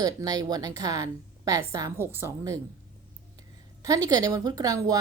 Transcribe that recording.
กิดในวันอังคาร 83621 ท่านที่เกิดในวันพุธกลางวัน